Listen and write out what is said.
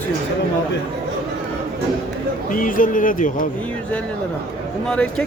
Selam abi. 1150 lira diyor abi. 1150 lira. Bunlar erkek.